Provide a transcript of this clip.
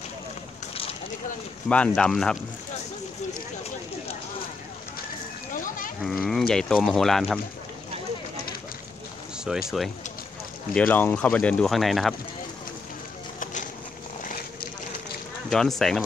บ้านดำนะครับ ใหญ่โตมโหฬารครับ สวยๆ เดี๋ยวลองเข้าไปเดินดูข้างในนะครับ ย้อนแสงนะ